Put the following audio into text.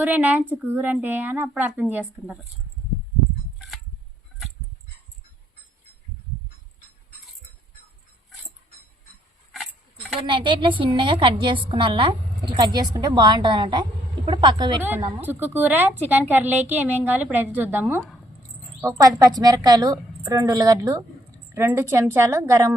కూరేనా చుక్కకూర అంటే అని అప్పుడు అర్థం చేసుకుంటారు. కూరని అయితే ఇట్లా చిన్నగా కట్ చేసుకున్నల్లా, ఇట్లా కట్ చేసుకుంటే బాగుంటుంది అనమాట. ఇప్పుడు పక్కకు పెట్టుకుందాము. చుక్కకూర చికెన్ కర్రీలోకి ఏమేం కావాలి ఇప్పుడైతే చూద్దాము. ఒక 10 పచ్చిమిరపకాయలు, 2 ఉల్లిగడ్డలు, 2 చెంచాలు గరం.